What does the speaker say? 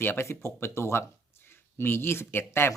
สียไป 16 ประตูครับ มี 21 แต้ม